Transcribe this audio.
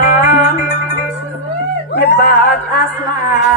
Nyebat asma.